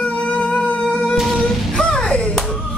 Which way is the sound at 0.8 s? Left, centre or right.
Centre.